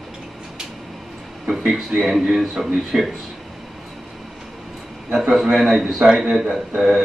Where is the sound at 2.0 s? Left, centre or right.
Centre.